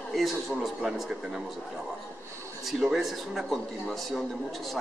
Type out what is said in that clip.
Esos son los planes que tenemos de trabajo. Si lo ves, es una continuación de muchos